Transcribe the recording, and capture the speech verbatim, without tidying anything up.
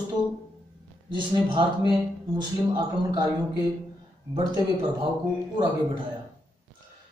दोस्तों, जिसने भारत में मुस्लिम आक्रमणकारियों के बढ़ते हुए प्रभाव को और आगे बढ़ाया।